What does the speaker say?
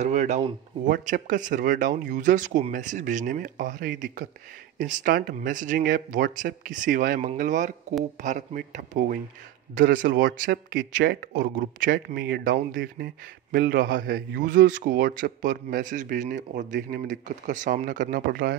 Server down, WhatsApp का server down, users को message भेजने में आ रही दिक्कत। Instant messaging app WhatsApp की सेवाएं मंगलवार को भारत में ठप हो गईं। दरअसल व्हाट्सएप के चैट और ग्रुप चैट में ये डाउन देखने मिल रहा है। यूजर्स को व्हाट्सएप पर मैसेज भेजने और देखने में दिक्कत का सामना करना पड़ रहा है।